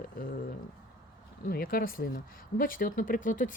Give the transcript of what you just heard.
Ну, яка рослина. Бачите, от, наприклад, оці.